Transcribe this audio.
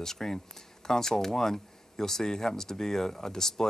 The screen. Console 1, you'll see, happens to be a display.